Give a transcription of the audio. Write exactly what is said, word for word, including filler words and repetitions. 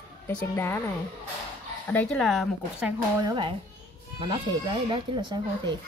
Cây sen đá này. Ở đây chính là một cục san hô nữa các bạn. Mà nó thiệt đấy, đó chính là san hô thiệt.